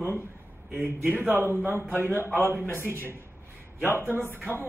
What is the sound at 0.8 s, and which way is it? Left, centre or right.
Speech, right.